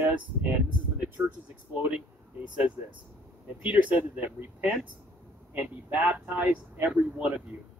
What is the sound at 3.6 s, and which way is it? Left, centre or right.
Speech, centre.